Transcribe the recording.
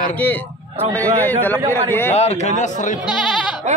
Iki jaluk pira iki? Harganya 1000.